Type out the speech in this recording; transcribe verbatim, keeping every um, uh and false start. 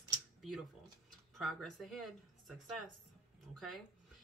Beautiful. Progress ahead. Success. Okay.